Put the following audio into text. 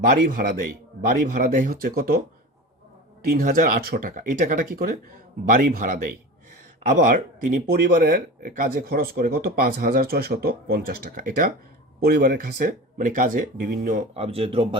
বাড়ি ভাড়া দেয়। বাড়ি ভাড়া দেয় হচ্ছে কত? ৩,৮০০ টাকা। এই টাকাটা কি করে? বাড়ি ভাড়া দেয়। আবার তিনি পরিবারের কাজে খরচ করে কত? ৫,৬৫০ টাকা। এটা পরিবারের কাছে মানে কাজে বিভিন্ন যে দ্রব্য।